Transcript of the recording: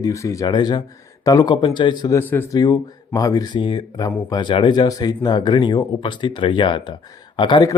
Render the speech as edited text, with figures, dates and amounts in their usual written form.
દિવસી જાડેજા, તાલુકા પંચાયત સદસ્ય શ્રીઓ મહાવીરસિંહ રામુભા જાડેજા સહિતના અગ્રણીઓ ઉપસ્થિત રહ્યા હતા. આ કાર્યક્રમ.